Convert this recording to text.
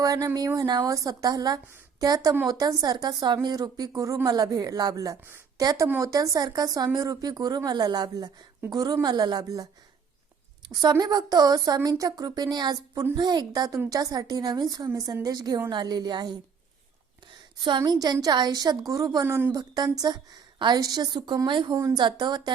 मी म्हणावं स्वतःला, त्यात मोत्यांसारखा स्वामी रूपी गुरु मला लाभला. त्यात मोत्यांसारखा स्वामी रूपी गुरु मला लाभला, गुरु मला लाभला. स्वामी भक्त, स्वामींच्या कृपेने आज पुन्हा एकदा तुमच्यासाठी नवीन स्वामी संदेश घेऊन आलेली आहे. स्वामी ज्यांच्या आयुष्यात गुरु बनून भक्तांचं आयुष्य सुखमय होऊन जातं.